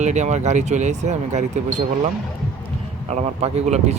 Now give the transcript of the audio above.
Already আমার গাড়ি চলে এসেছে, আমি গাড়িতে বসে পড়লাম। আর আমার পাখিগুলো পিছনে।